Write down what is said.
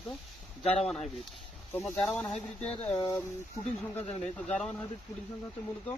জারাওয়ান hybrid. তো আমরা জারাওয়ান হাইব্রিডের protein সংখ্যা জানি। তো জারাওয়ান হাইব্রিড প্রোটিন সংখ্যা হচ্ছে মূলত।